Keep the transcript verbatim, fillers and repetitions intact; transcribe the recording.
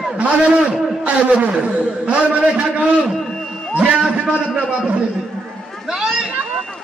आगे बोल, आगे बोल। और मैंने क्या कहा, ये आशीर्वाद अपना वापस ले ले। नहीं।